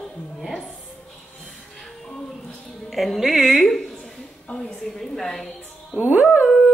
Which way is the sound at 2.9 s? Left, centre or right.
Centre.